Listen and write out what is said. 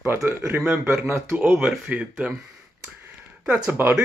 But remember not to overfeed them. That's about